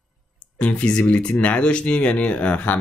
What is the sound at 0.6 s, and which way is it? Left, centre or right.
Speech, left.